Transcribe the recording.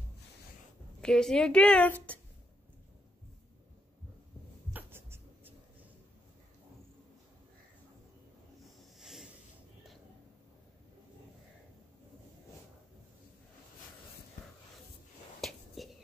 Here's your gift.